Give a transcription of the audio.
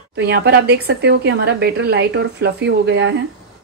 तो यहाँ पर आप देख सकते हो कि हमारा बैटर लाइट और फ्लफी हो गया है।